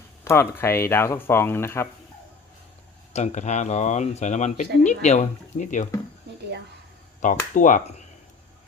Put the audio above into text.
ทอดไข่ดาวสักฟองนะครับ ตั้งกระทะร้อนใส่น้ำมันไปนิดเดียว นิดเดียว นิดเดียว ตอกตวบ